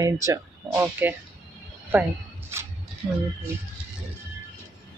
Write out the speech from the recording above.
Inch, okay, fine. ಹ್ಞೂ ಹ್ಞೂ.